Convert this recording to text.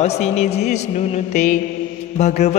वासिनि जिष्णुनुते। Bhagwati.